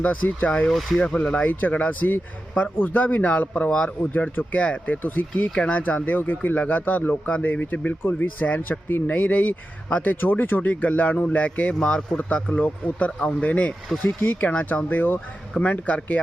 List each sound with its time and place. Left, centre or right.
0.0 s speech: left
0.7 s speech: centre
1.0 s speech: left
9.1 s speech: left